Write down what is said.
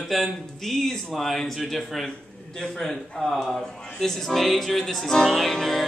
But then these lines are different. This is major, this is minor.